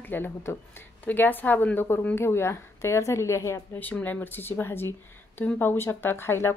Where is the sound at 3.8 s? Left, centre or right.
Left.